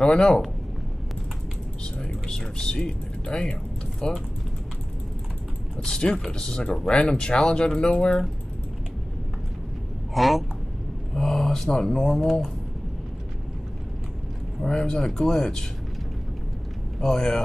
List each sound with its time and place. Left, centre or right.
0.0 s speech: centre
2.0 s a sound: centre
2.8 s speech: left
5.8 s speech: left
10.1 s speech: centre
11.1 s a sound: centre
11.7 s speech: centre
14.6 s speech: centre
17.0 s speech: centre